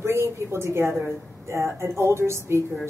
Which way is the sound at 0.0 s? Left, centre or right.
Right.